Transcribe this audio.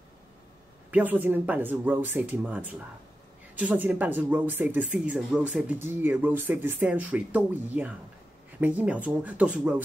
不要说今天办的是 Road Safety Month 了，就算今天办的是 Road Safety Season、Road Safety Year、Road Safety Century 都一样，每一秒钟都是 Road。